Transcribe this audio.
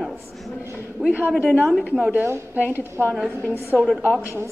We have a dynamic model, painted panels being sold at auctions.